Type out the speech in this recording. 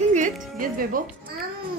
It? Yes, Bebo.